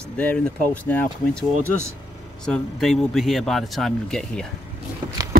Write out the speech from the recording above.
They're in the post now, coming towards us, so they will be here by the time you get here.